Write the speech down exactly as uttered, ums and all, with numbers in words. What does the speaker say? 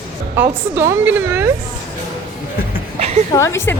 Altısı doğum günümüz. Tamam işte.